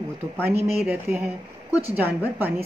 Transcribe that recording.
वो तो पानी में ही रहते हैं। कुछ जानवर पानी।